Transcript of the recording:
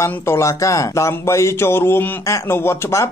តុលាការដើម្បីចូលរួមអនុវត្តច្បាប់។